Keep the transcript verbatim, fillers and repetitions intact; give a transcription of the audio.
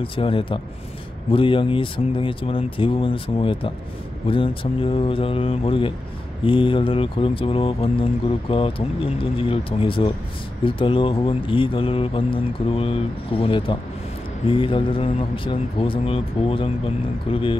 제안했다. 물의 양이 상당했지만 대부분 성공했다. 우리는 참여자를 모르게 이 달러를 고정적으로 받는 그룹과 동전 던지기를 통해서 일 달러 혹은 이 달러를 받는 그룹을 구분했다. 이 달러라는 확실한 보상을 보장받는 그룹에.